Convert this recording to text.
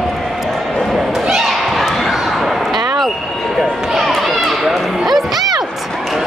Out. That was out!